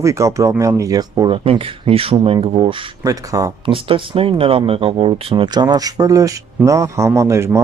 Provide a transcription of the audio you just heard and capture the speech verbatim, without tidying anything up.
Հովիկ Աբրահամյանի եղբորը մենք հիշում ենք, որ պետք է նստեցնեին, նրա մեղավորությունը ճանաչվել էր, նա համաներման։